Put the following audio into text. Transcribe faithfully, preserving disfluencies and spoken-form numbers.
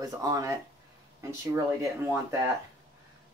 Was on it, and she really didn't want that.